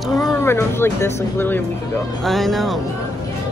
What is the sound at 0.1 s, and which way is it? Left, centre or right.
Speech, centre.